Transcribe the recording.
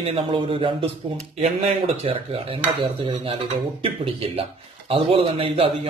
ഇനി നമ്മൾ ഒരു 2 സ്പൂൺ എണ്ണയും കൂടെ ചേർക്കുക. എണ്ണ ചേർത്ത് കഴിഞ്ഞാൽ ഇത് ഒട്ടിപ്പിടിക്കില്ല. അതുപോലെ തന്നെ ഇത് അധികം